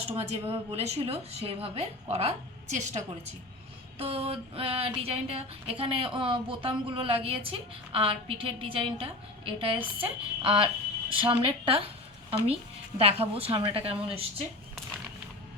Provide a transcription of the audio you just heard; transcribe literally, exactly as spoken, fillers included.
Customer যেভাবে বলেছিল সেভাবে করার চেষ্টা করেছি। তো ডিজাইনটা এখানে বোতামগুলো লাগিয়েছি, আর পিঠের ডিজাইনটা এটা এসছে। আর সামনেরটা আমি দেখাবো, সামনেটা কেমন এসছে।